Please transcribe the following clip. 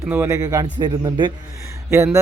പോലെയൊക്കെ കാണിച്ചു തരുന്നുണ്ട്. എന്താ.